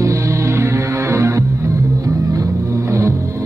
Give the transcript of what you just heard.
(no speech)